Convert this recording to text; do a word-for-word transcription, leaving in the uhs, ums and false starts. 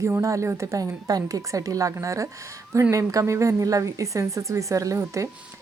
घेऊन आले होते पॅन पॅनकेकसाठी लागणारं, पण नेमका मी व्हॅनिला इसेन्सच विसरले होते.